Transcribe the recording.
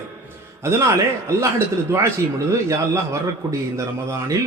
அதனாலே அல்லாஹ்விடத்தில் துஆ செய்யும் பொழுது, யா அல்லாஹ், வரக்கூடிய இந்த ரமதானில்.